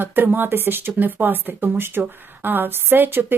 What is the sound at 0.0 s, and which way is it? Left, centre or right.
Speech, right.